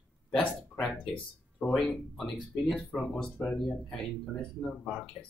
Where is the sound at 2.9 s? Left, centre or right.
Centre.